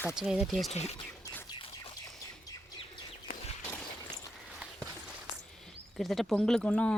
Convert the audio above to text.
பச்சைக்காய் தான் டேஸ்ட் வரும். கிட்டத்தட்ட பொங்கலுக்கு இன்னும்.